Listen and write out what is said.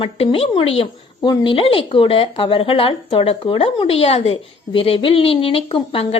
மட்டுமே முடியும். உன் நிழலை கூட அவர்களால் தொடக்கூட முடியாது. விரைவில் நீ நினைக்கும் மங்கள.